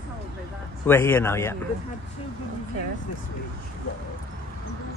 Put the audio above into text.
We're here now, yeah. They've had two good reviews this week.